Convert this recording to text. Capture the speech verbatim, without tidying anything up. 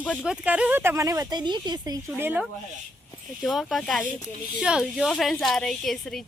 ગોત ગોત કરું છું, તમને બતાવી દઈએ કેસરી ચૂડેલો. તો જો કોક આવી, જો જો ફ્રેન્ડ્સ, આ રહી કેસરી.